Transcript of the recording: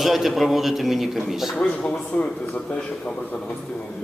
Заважайте проводити мені комісію. Так ви ж голосуєте за те, щоб, наприклад, гостинний.